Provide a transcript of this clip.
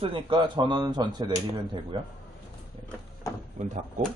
쓰니까 전원은 전체 내리면 되고요. 문 닫고.